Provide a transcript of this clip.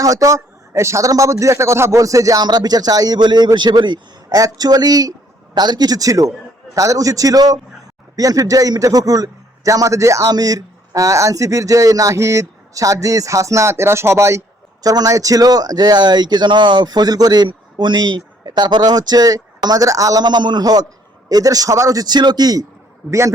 হয়তো সাধারণভাবে দুই একটা কথা বলছে যে আমরা বিচার চাই, এই বলি এই বলি সে বলি। অ্যাকচুয়ালি তাদের কিছু ছিল, তাদের উচিত ছিল বিএনপির যে মির্জা ফখরুল, জামাতের যে আমির, এনসিপির যে নাহিদ, সারজিস, হাসনাত, এরা সবাই চরমোনাই ছিল যে কে যেন ফজল করিম উনি, তারপরে হচ্ছে আমাদের আল্লামা মামুনুল হক, এদের সবার উচিত ছিল কি বিএনপি।